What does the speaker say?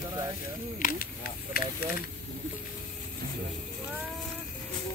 Wah.